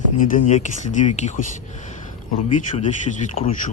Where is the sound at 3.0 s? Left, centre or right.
Left.